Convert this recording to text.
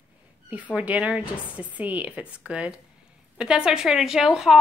before dinner just to see if it's good. But that's our Trader Joe haul.